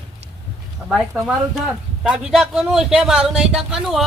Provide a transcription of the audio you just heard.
આ બાઈક તમારું છે? તાર બીજા કોનું છે? મારું નહીં તો કોનું?